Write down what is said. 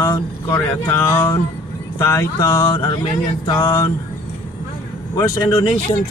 Koreatown, Thai Town, Armenian Town. Where's Indonesian?